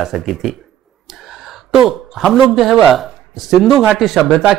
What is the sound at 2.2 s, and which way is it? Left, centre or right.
Speech, centre.